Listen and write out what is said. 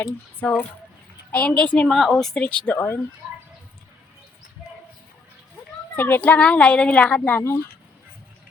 So, ayan guys, may mga ostrich doon. Saglit lang ha, layo na nilakad namin.